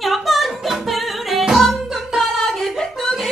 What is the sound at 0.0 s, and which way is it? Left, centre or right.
Singing, centre.